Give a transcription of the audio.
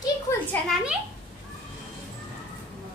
কি খুলছে নানি?